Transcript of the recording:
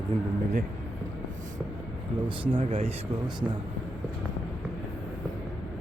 Din bumili. Close na, guys, close na.